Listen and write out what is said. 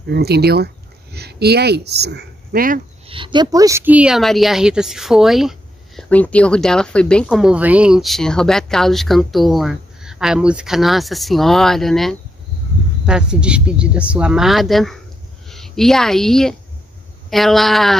Entendeu? E é isso, né? Depois que a Maria Rita se foi, o enterro dela foi bem comovente. Roberto Carlos cantou a música Nossa Senhora, né? Para se despedir da sua amada. E aí ela.